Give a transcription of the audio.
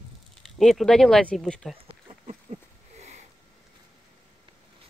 Нет, туда не лази, Буська.